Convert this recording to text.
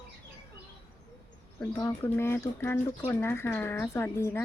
คุณพ่อคุณแม่ทุกท่านทุกคนนะคะ สวัสดีนะ